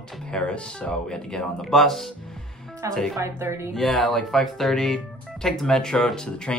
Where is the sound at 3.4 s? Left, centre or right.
Right.